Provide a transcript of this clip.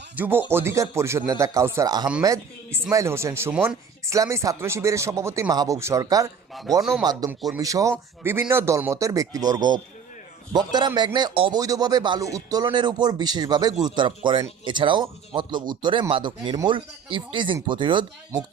যুব অধিকার পরিষদ নেতা কাউসার আহমেদ, ইসমাইল হোসেন সুমন, ইসলামী ছাত্র শিবিরের সভাপতি মাহবুব সরকার, গণমাধ্যম কর্মী সহ বিভিন্ন দলমতের ব্যক্তিবর্গ। বক্তারা মেঘনায় অবৈধভাবে বালু উত্তোলনের উপর বিশেষভাবে গুরুত্বারোপ করেন। এছাড়াও মতলব উত্তরে মাদক নির্মূল, ইভটিজিং প্রতিরোধ, মুক্ত।